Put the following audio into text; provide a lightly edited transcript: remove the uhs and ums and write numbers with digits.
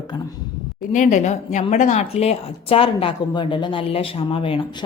കൊടുക്കണം. പിന്നെ ഉണ്ടല്ലോ, നമ്മുടെ നാട്ടിലെ അച്ചാറുണ്ടാക്കുമ്പോൾ ഉണ്ടല്ലോ നല്ല ക്ഷമ വേണം.